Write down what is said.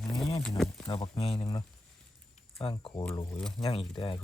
นี่พี่น้องเราบักไงหนึงเนาะ ว่างโคโลอยู่ยังอีกได้